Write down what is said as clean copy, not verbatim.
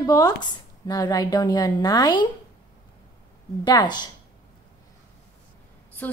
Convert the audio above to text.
Box. Now write down here 9 dash. So